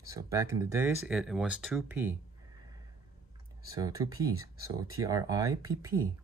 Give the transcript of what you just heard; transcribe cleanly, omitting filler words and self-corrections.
So back in the days, it was 2P. So 2 P's. So TRIPP.